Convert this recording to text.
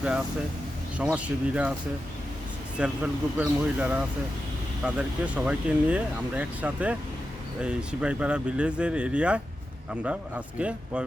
আছে, সমাজসেবীরা আছে, self help গ্রুপের মহিলারা আছে, তাদেরকে সবাইকে নিয়ে আমরা একসাথে এই সিপাহীপাড়া ভিলেজের এরিয়ায় আমরা আজকে।